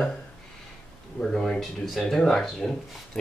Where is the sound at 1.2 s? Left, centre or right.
Centre.